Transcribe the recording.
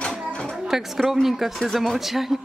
Так скромненько все замолчали.